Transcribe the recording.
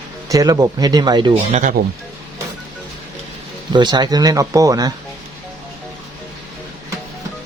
Test ระบบ HDMI ดูนะครับผม โดยใช้เครื่องเล่น Oppo นะ